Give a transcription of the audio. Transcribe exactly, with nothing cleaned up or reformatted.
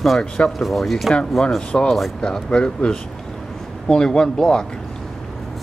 Not acceptable. You can't run a saw like that, but it was only one block.